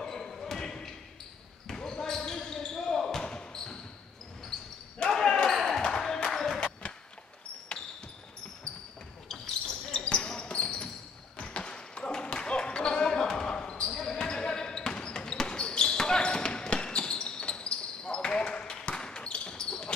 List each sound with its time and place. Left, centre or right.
0.0 s basketball bounce: centre
5.1 s basketball bounce: centre
5.8 s a sound: centre
9.3 s basketball bounce: centre
10.1 s basketball bounce: left